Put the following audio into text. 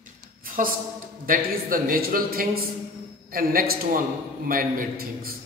First, that is the natural things, and next one, man-made things.